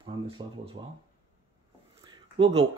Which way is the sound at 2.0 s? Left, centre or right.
Centre.